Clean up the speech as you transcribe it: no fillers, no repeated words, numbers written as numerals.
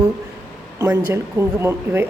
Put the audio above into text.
மஞ்சள், குங்குமம் இவை.